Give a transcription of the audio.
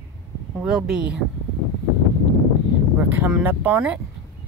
We're coming up on it.